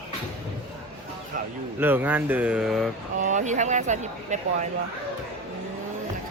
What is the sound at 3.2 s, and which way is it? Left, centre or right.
Speech, centre.